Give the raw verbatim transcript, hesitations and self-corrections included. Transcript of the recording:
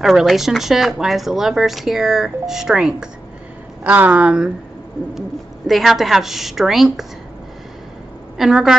A relationship. Why is the Lovers here? Strength. Um, they have to have strength in regard.